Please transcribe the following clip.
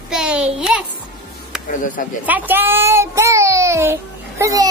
Yes.